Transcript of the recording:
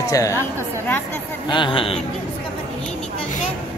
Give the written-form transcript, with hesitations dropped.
अच्छा। राख का सर। राख का सर। हाँ, हाँ। करके उसके बाद ये निकलते हैं।